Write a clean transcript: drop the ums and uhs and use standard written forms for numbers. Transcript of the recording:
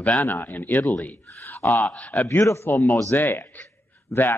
Ravenna in Italy. A beautiful mosaic that